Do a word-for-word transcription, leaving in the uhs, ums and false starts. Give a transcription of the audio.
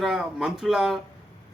మంత్రుల.